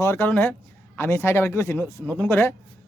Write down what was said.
হওয়ার কারণে আমি সাইডে আবার কী করছি, নতুন করে।